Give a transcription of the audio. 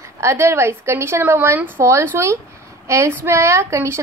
Otherwise condition number 1 false हुई, else में आया कंडीशन।